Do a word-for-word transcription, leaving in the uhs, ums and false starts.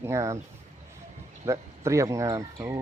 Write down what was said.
งาน และเตรียมงานโอ้